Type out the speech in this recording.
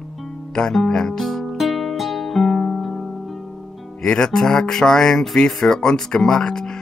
deinem Herz. Jeder Tag scheint wie für uns gemacht.